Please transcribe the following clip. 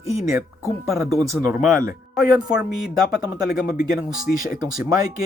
Init kumpara doon sa normal. Ayun, for me, dapat naman talaga mabigyan ng hustisya itong si Michael.